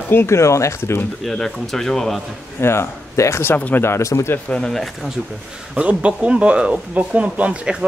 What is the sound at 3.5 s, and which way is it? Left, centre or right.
Speech, left.